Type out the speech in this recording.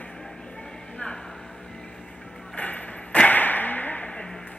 На.